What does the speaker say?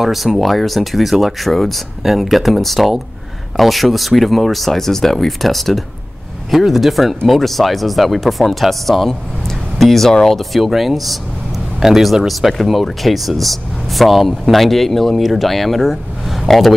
Solder some wires into these electrodes and get them installed. I'll show the suite of motor sizes that we've tested. Here are the different motor sizes that we perform tests on. These are all the fuel grains, and these are the respective motor cases from 98 millimeter diameter all the way